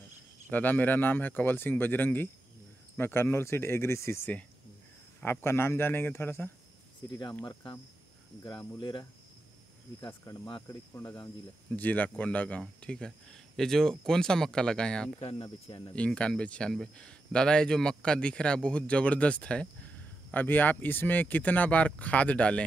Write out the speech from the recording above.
दादा मेरा नाम है कंवल सिंह बजरंगी, मैं कर्नूल सीड एग्रीसिस से। आपका नाम जानेंगे थोड़ा सा? श्री राम मरकाम, ग्राम उलेरा, विकासखंड माकड़ी, कोंडागांव जिला। जिला कोंडागांव, ठीक है। ये जो कौन सा मक्का लगाए हैं आप? 9196। 9196। दादा ये जो मक्का दिख रहा है बहुत ज़बरदस्त है। अभी आप इसमें कितना बार खाद डालें?